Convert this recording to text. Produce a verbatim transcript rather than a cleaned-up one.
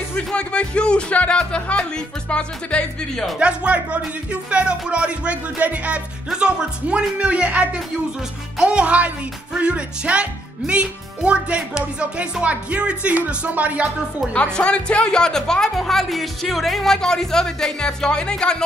We just want to give a huge shout out to Hily for sponsoring today's video. That's right, brodies. If you fed up with all these regular dating apps, there's over twenty million active users on Hily for you to chat, meet, or date, brodies, okay? So I guarantee you there's somebody out there for you, man. I'm trying to tell y'all, the vibe on Hily is chill. They ain't like all these other dating apps, y'all. It ain't got no